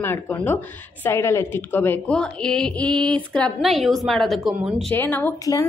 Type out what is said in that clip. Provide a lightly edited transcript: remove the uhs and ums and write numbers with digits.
ಮಾಡಿಕೊಂಡು ಸೈಡಲ್ಲಿ ಎತ್ತಿಟ್ಕೋಬೇಕು. ಈ ಸ್ಕ್ರಬ್ನ ಯೂಸ್ ಮಾಡೋದಕ್ಕೂ ಮುಂಚೆ ನಾವು ಕ್ಲೆನ್ಸ್.